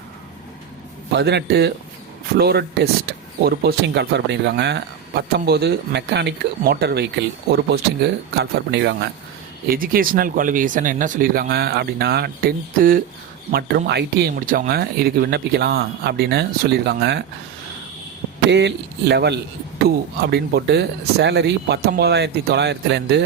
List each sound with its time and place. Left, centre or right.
1.1 s speech: right
18.5 s speech: right